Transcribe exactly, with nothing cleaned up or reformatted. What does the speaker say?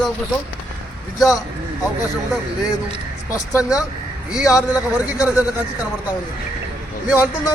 అవకాశం, విద్యా అవకాశం కూడా లేదు. స్పష్టంగా ఈ ఆరు నెలల వర్గీకరణ జరిగిన కాంచి కనబడతా ఉంది. మేము అంటున్నాం.